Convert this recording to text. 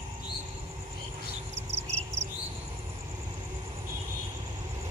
(no speech)